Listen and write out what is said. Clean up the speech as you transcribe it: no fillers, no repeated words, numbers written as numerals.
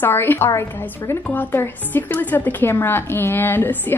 Sorry. All right, guys, we're gonna go out there, secretly set up the camera, and see